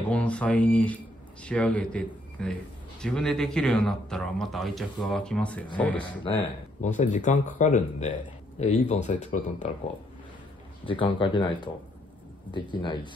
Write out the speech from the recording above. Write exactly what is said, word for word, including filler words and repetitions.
盆栽に仕上げてって、自分でできるようになったらまた愛着が湧きますよね。そうですね。盆栽時間かかるんで、いい盆栽作ろうと思ったらこう時間かけないとできない。